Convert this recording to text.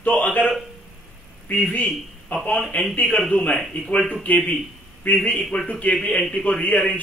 तो अगर PV upon NT कर दूं मैं equal to KB, PV equal to KB NT को रीअरेंज।